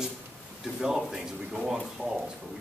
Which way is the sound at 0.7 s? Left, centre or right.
Centre.